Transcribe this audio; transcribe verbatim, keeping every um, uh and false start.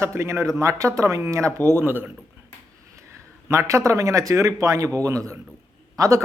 ഇങ്ങനെ ഒരു നക്ഷത്രം ഇങ്ങനെ പോകുന്നത് കണ്ടു. നക്ഷത്രം ഇങ്ങനെ ചീറിപ്പാഞ്ഞു പോകുന്നത് കണ്ടു. അത്.